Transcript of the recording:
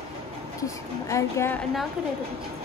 ना करे तो कुछ।